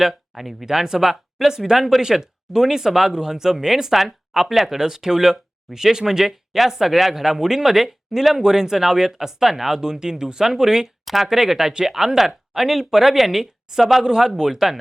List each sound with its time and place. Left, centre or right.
0.0 s speech: centre
1.7 s speech: centre
8.4 s speech: centre
11.0 s speech: centre
14.0 s speech: right